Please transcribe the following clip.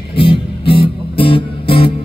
(no speech)